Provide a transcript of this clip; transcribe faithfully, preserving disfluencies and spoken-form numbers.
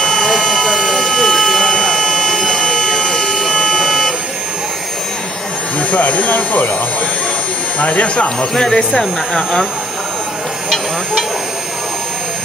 Du är färdig med den förra? Nej, det är samma som Nej, det är samma. Ja, ja. Ja.